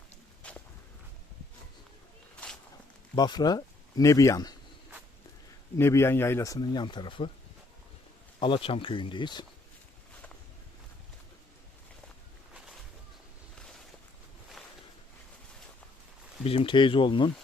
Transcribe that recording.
Bafra Nebiyan. Nebiyan Yaylası'nın yan tarafı. Alaçam köyündeyiz. Bizim teyzeoğlunun.